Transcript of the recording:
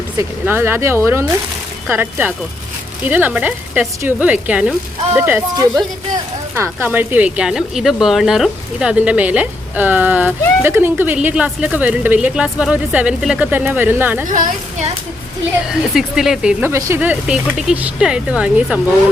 Second, ആദ്യം ഓരോന്ന് correct ആക്കും. ഇത് നമ്മുടെ ടെസ്റ്റ് ട്യൂബ് വെക്കാനും, ഇത് ടെസ്റ്റ് ട്യൂബ് കമഴ്ത്തി വെക്കാനും, ഇത് ബേണറും, ഇത് അതിന്റെ മേലെ. ഇതൊക്കെ നിങ്ങൾക്ക് വലിയ ക്ലാസ്സിലൊക്കെ വരുന്നുണ്ട്. വലിയ ക്ലാസ് പറഞ്ഞ ഒരു സെവൻത്തിലൊക്കെ തന്നെ വരുന്നതാണ്. സിക്സ്ത്തിലേ എത്തിയിട്ടുള്ളൂ. പക്ഷെ ഇത് തീക്കുട്ടിക്ക് ഇഷ്ടമായിട്ട് വാങ്ങിയ സംഭവങ്ങൾ.